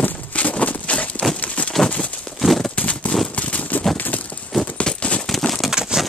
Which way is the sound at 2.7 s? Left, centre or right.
Left.